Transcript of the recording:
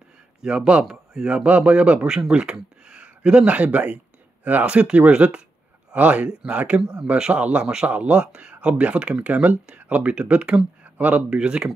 يا بابا يا بابا يا بابا، واش نقول لكم. إذا أحبائي عصيدتي وجدت، هاهي معكم، ما شاء الله ما شاء الله. ربي يحفظكم كامل، ربي يثبتكم، ربي يجازيكم.